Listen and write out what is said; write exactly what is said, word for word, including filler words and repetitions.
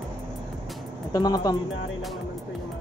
Ito mga pam Ordinary lang naman to yung mga.